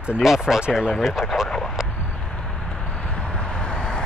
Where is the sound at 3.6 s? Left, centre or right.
Left.